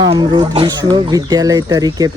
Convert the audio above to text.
અમૃત વિશ્વવિદ્યાલય તરીકે.